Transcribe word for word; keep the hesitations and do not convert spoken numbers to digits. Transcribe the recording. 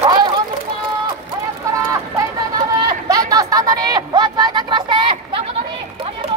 はい、本日も早くからライトスタンドにお集まりいただきまして誠にありがとう。